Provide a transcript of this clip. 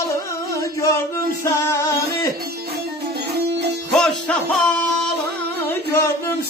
Gördüm seni, xoş səfalı gördüm.